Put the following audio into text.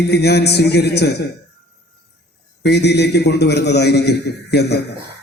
ഞാൻ സ്വീകരിച്ച് വേദിയിലേക്ക് കൊണ്ടുവരുന്നതായിരിക്കും എന്ന്.